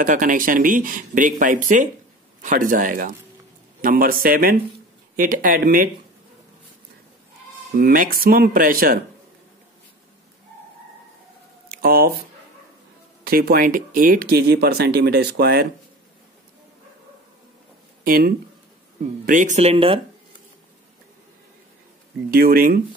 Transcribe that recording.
का कनेक्शन भी break pipe से हट जाएगा। Number 7, it admit maximum pressure of 3.8 kg per centimeter square in brake cylinder during।